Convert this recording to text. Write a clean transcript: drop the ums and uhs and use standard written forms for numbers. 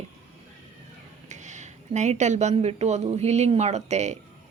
ನೈಟಲ್ಲಿ ಬಂದುಬಿಟ್ಟು ಅದು ಹೀಲಿಂಗ್ ಮಾಡುತ್ತೆ.